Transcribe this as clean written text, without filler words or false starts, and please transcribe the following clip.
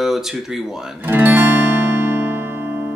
2, 3, 1.